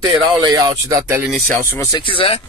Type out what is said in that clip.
Alterar o layout da tela inicial se você quiser.